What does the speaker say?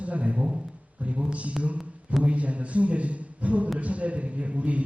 찾아내고 그리고 지금 보이지 않는 숨겨진 프로들을 찾아야 되는 게 우리의.